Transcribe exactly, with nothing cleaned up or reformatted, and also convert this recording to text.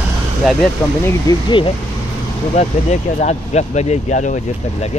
Private company की duty है, सुबह से लेकर रात दस बजे ग्यारह बजे तक लगे।